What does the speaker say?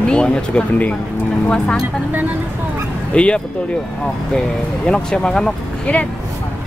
Kuahnya juga bening. Kuah santan. Iya betul yuk. Oke. Ya Nok, siap makan Nok. Iya.